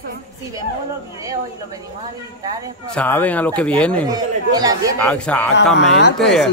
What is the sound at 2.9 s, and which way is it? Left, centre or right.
Speech, centre.